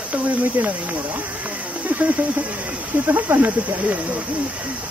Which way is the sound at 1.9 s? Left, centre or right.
Right.